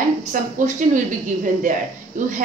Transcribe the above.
And some question will be given there. You